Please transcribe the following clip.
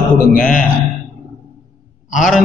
கொடுங்க. ஆரஞ்சு.